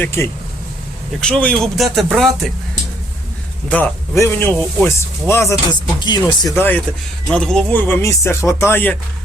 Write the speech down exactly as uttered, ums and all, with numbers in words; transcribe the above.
Який? Якщо ви його будете брати, да, ви в нього ось влазите, спокійно сідаєте, над головою вам місця хватає.